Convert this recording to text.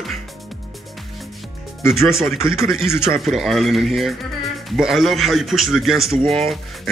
The dresser, because you could have easily tried to put an island in here, but I love how you pushed it against the wall.